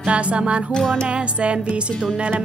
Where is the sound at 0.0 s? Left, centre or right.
Right.